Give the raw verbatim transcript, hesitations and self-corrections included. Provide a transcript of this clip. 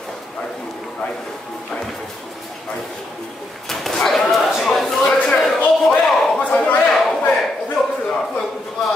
라이트, 라이트, 레프트, 라이트, 레프트, 라이트, 레프트. 라이트, 그렇지. 어퍼, 어퍼 잘 들어간다. 어퍼, 어퍼, 어퍼, 어퍼, 옆으로 들어가.